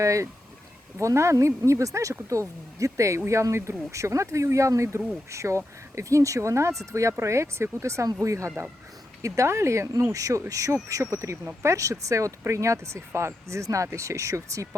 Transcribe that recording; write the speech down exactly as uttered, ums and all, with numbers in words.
Вона ніби, знаєш, як ото в дітей уявний друг, що вона твій уявний друг, що він чи вона – це твоя проекція, яку ти сам вигадав. І далі, ну, що, що, що потрібно? Перше, це от прийняти цей факт, зізнатися, що в цій